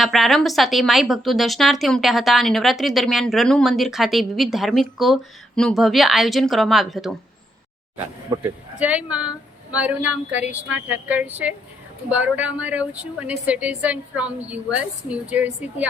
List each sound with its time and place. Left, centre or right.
0.0 s speech: centre
8.3 s a woman's voice: centre
8.8 s a woman's voice: centre